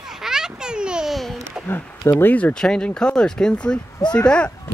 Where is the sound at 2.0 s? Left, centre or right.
Left.